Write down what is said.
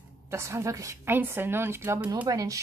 Das waren wirklich einzelne und ich glaube nur bei den